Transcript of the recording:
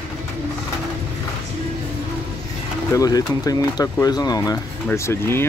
Pelo jeito não tem muita coisa não, né? Mercedinha.